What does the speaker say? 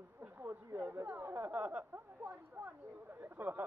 过去了。哇你哇你。